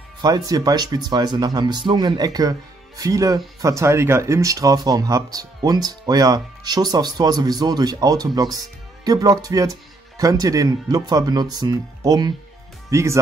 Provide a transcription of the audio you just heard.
Falls ihr beispielsweise nach einer misslungenen Ecke viele Verteidiger im Strafraum habt und euer Schuss aufs Tor sowieso durch Autoblocks geblockt wird, könnt ihr den Lupfer benutzen, um, wie gesagt,